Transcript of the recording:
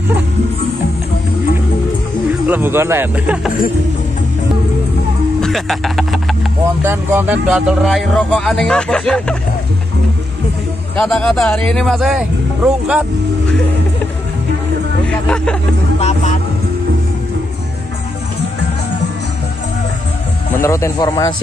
Lebu konten. Konten-konten battle rai rokokan ini apa sih? Kata-kata hari ini Mas rungkat. Rungkat papan. Menurut informasi.